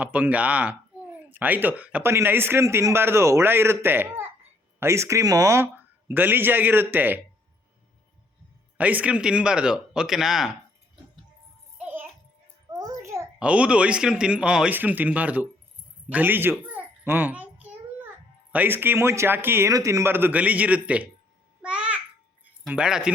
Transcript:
ಅಪ್ಪಂಗ ಆಯಿತು. ಅಪ್ಪ, ನೀನು ಐಸ್ ಕ್ರೀಮ್ ತಿನ್ನಬಾರ್ದು, ಹುಳ ಇರುತ್ತೆ. ಐಸ್ ಕ್ರೀಮು ಗಲೀಜಾಗಿರುತ್ತೆ, ಐಸ್ ಕ್ರೀಮ್ ತಿನ್ನಬಾರ್ದು, ಓಕೆನಾ? ಹೌದು, ಐಸ್ ಕ್ರೀಮ್ ತಿನ್ನಬಾರ್ದು, ಗಲೀಜು. ಹ್ಞೂ, ಐಸ್ ಕ್ರೀಮು ಚಾಕಿ ಏನು ತಿನ್ನಬಾರ್ದು, ಗಲೀಜಿರುತ್ತೆ. ಬೇಡ.